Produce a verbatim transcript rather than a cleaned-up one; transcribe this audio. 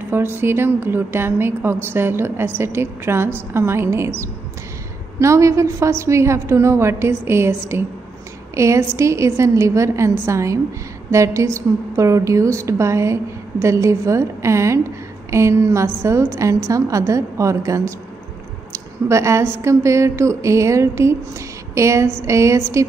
For serum glutamic oxaloacetic transaminase. Now we will first we have to know what is A S T. A S T is a liver enzyme that is produced by the liver and in muscles and some other organs. But as compared to A L T, A S, A S T.